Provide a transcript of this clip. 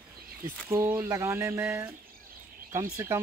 इसको लगाने में कम से कम।